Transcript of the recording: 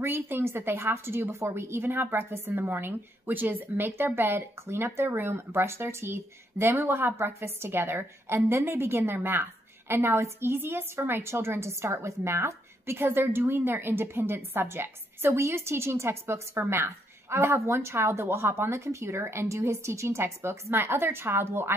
Three things that they have to do before we even have breakfast in the morning, which is make their bed, clean up their room, brush their teeth. Then we will have breakfast together, and then they begin their math. And now it's easiest for my children to start with math because they're doing their independent subjects. So we use teaching textbooks for math. I will have one child that will hop on the computer and do his teaching textbooks. My other child will